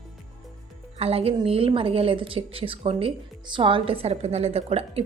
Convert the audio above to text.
అలాగే నీళ్ళు మరిగా లేదో చెక్ చేసుకోండి. సాల్ట్ సరిపోయిందా లేదా కూడా.